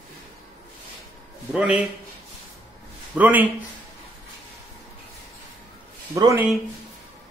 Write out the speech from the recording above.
Bruni, Bruni, Bruni.